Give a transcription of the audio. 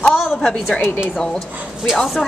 All the puppies are 8 days old. We also